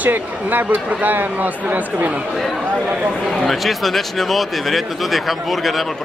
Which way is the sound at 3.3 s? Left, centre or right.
Centre.